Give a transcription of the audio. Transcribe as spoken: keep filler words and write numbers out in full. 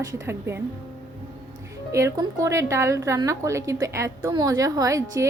পাশে থাকবেন। এরকম করে ডাল রান্না করলে কিন্তু এত মজা হয় যে।